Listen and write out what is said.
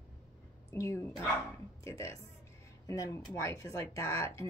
You do this. And then wife is like that. And